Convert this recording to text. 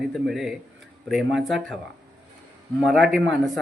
मिळे प्रेमाचा ठवा. मराठी माणसा.